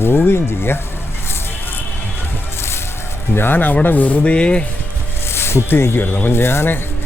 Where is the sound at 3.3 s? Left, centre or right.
Left.